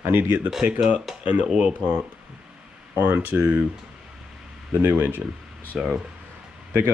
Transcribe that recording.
I need to get the pickup and the oil pump onto the new engine. So pickup.